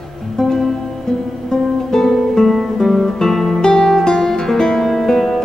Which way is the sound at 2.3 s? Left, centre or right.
Centre.